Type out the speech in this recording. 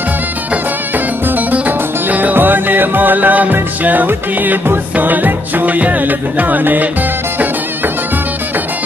ليوني مولا من شاوتي بوصلك شو يا لبناني.